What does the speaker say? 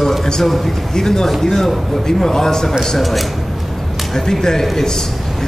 And so even with all that stuff I said, like, I think that it's